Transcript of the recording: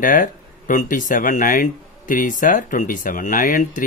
27, 9 3 are 27, 9 3.